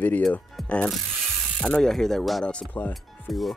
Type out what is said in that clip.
Video, and I know y'all hear that Ride Out Supply, Free Will.